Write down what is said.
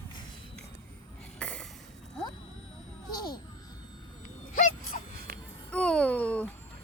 Oh.